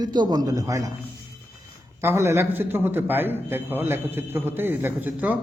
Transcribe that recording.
তৃতীয় বন্ধনী হয় না। তাহলে লেখচিত্র হতে পাই, দেখো লেখচিত্র হতে এই লেখচিত্র।